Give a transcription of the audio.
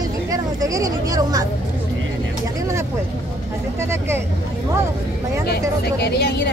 Insistieron en seguir y vinieron más. Y así no se puede. Así que de que, ni modo, mañana será otro día. Querían ir.